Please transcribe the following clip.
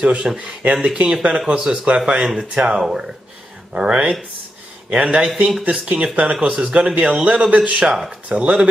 Ocean, and the King of Pentacles is clarifying the Tower. All right? And I think this King of Pentacles is going to be a little bit shocked.